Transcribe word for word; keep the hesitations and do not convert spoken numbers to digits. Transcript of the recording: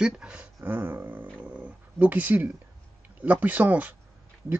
Euh, donc ici, la puissance du